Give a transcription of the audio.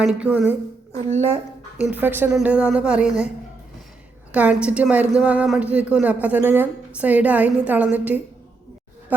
കാണിക്കുമെന്ന്. നല്ല ഇൻഫെക്ഷൻ ഉണ്ട് എന്നാണ് പറയുന്നത്. കാണിച്ചിട്ട് മരുന്ന് വാങ്ങാൻ വേണ്ടിയിട്ട് നിൽക്കുമെന്ന്. അപ്പം തന്നെ ഞാൻ സൈഡായി ഇനി തളർന്നിട്ട്.